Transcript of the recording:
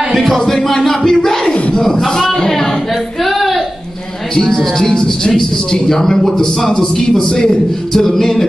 Because they might not be ready. Come on now. That's good. Jesus, Jesus, Jesus, Jesus. Y'all remember what the sons of Sceva said to the men that